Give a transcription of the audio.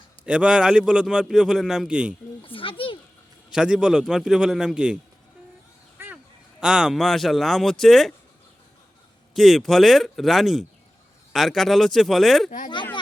এবার আলিফ বলো, তোমার প্রিয় ফলের নাম কি? সাজিব বলো, তোমার প্রিয় ফলের নাম কি? আম। মাশাআল্লাহ, আম হচ্ছে কি ফলের রানী, আর কাঁঠাল হচ্ছে ফলের।